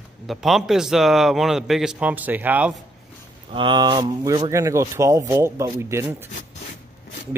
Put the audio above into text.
The pump is one of the biggest pumps they have. We were going to go 12 volt, but we didn't.